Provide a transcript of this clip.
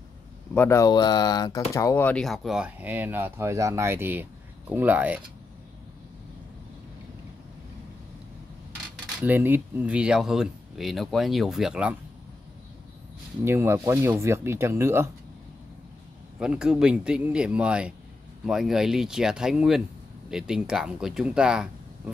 Bắt đầu các cháu đi học rồi nên là thời gian này thì cũng lại lên ít video hơn vì nó có nhiều việc lắm. Nhưng mà có nhiều việc đi chăng nữa vẫn cứ bình tĩnh để mời mọi người ly chè Thái Nguyên để tình cảm của chúng ta.